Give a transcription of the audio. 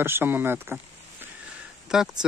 Перша монетка. Так, це.